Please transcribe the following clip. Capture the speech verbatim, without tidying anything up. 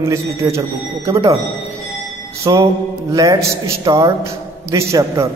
English literature book. Okay beta, so let's start this chapter.